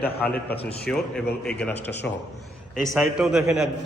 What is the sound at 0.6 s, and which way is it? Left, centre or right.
A man's voice, centre.